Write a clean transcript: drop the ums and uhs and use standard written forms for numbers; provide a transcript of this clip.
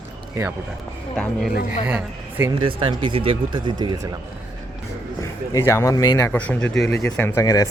এই আপুটা। তা আমি হলে যে হ্যাঁ, সেম ড্রেসটা আমি পিসি দিয়ে ঘুরতে দিতে গেছিলাম। এই যে আমার মেইন আকর্ষণ যদি হলে যে স্যামসাংয়ের।